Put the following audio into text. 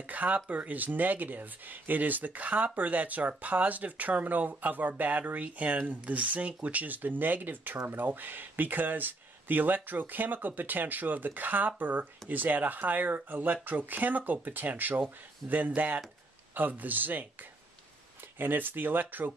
Copper is negative. It is the copper that's our positive terminal of our battery and the zinc, which is the negative terminal, because the electrochemical potential of the copper is at a higher electrochemical potential than that of the zinc. And it's the